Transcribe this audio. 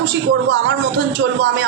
খুশি করবো, আমার মতন চলবো, আমি।